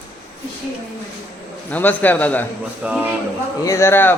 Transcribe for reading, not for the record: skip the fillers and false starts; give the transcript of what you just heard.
नमस्कार दादा. नमस्कार, नमस्कार. हे जरा.